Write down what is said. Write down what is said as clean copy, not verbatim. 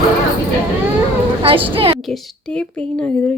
ಅಷ್ಟೇ. ಎಷ್ಟೇ ಪೇಯ್ನ್ ಆಗಿದ್ರು.